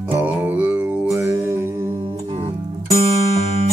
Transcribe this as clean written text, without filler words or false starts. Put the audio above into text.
All the way.